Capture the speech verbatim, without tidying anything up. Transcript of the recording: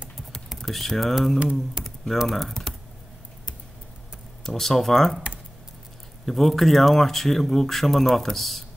Cristiano Leonardo. Então vou salvar e vou criar um artigo que chama notas.